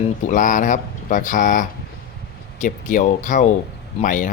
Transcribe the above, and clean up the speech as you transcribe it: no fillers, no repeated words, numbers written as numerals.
ตุลานะครับ ราคา เก็บเกี่ยวเข้าใหม่นะ